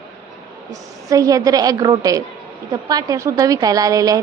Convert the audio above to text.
Sahyadri agrotech. इथं पाट्या सुद्धा विकायला आलेल्या आहेत.